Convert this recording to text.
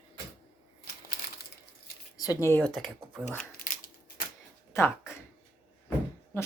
Сьогодні я їй отаке купила. Так. Ну.